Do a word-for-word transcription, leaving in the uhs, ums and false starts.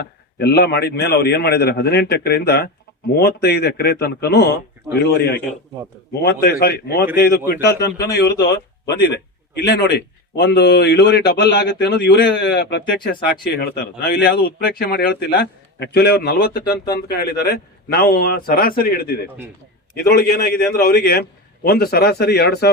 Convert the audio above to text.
ಎಲ್ಲ ಮಾಡಿದ್ಮೇಲೆ ಅವ್ರು ಏನ್ ಮಾಡಿದಾರೆ, ಹದಿನೆಂಟು ಎಕರೆಯಿಂದ ಮೂವತ್ತೈದು ಎಕರೆ ತನಕನೂ ಇಳುವರಿ ಆಗಿದೆ. ಮೂವತ್ತೈದು ಸಾರಿ ಮೂವತ್ತೈದು ಕ್ವಿಂಟಲ್ ತನಕನೂ ಇವ್ರದ್ದು ಬಂದಿದೆ. ಇಲ್ಲೇ ನೋಡಿ, ಒಂದು ಇಳುವರಿ ಡಬಲ್ ಆಗುತ್ತೆ ಅನ್ನೋದು ಇವರೇ ಪ್ರತ್ಯಕ್ಷ ಸಾಕ್ಷಿ ಹೇಳ್ತಾ ಇರೋದು. ನಾವ್ ಇಲ್ಲಿ ಯಾವ್ದು ಉತ್ಪ್ರೇಕ್ಷೆ ಮಾಡಿ ಹೇಳ್ತಿಲ್ಲ. ಆಕ್ಚುಲಿ ಅವ್ರು ನಲ್ವತ್ತು ಟನ್ ತನಕ ಹೇಳಿದ್ದಾರೆ, ನಾವು ಸರಾಸರಿ ಹಿಡಿದಿದೆ. ಇದ್ರೊಳಗೆ ಏನಾಗಿದೆ ಅಂದ್ರೆ ಅವರಿಗೆ ಒಂದು ಸರಾಸರಿ ಎರಡ್ ಸಾವಿರ.